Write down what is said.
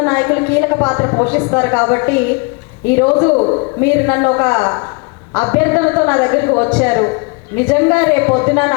నాయకులు కీలక పాత్ర పోషిస్తారు కాబట్టి ఈరోజు మీరు నన్ను ఒక అభ్యర్థనతో నా దగ్గరికి వచ్చారు. నిజంగా రేపొద్దున.